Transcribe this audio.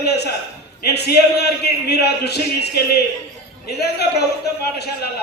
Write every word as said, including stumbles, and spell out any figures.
లేదు సార్. నేను సీఎం గారికి మీరు ఆ దృష్టికి తీసుకెళ్ళి నిజంగా ప్రభుత్వ పాఠశాలల.